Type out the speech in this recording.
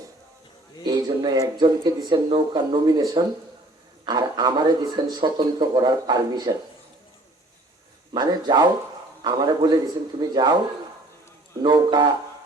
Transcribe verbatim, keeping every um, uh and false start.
এই জন্য একজনকে দিছেন নৌকার নমিনেশন, আর আমারে দিছেন স্বতন্ত্র করার পারমিশন। মানে যাও, আমারে বলে দিছেন তুমি যাও নৌকা।